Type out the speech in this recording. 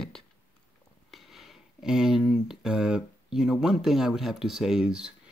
And, you know, one thing I would have to say is,